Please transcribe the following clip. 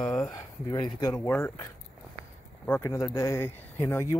Be ready to go to work. Work another day. You know, you